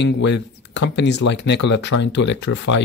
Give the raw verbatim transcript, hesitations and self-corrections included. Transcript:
With companies like Nikola trying to electrify.